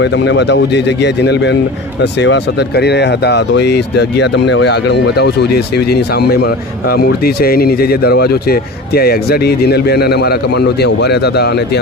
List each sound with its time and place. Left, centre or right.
0.0 s speech: left